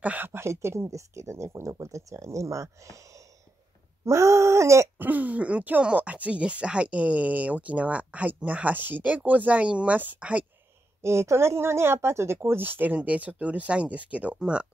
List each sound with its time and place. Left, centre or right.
0.0 s speech: right
0.3 s speech: right
4.0 s speech: right
4.9 s speech: right
11.0 s speech: right; by 14.7 s centre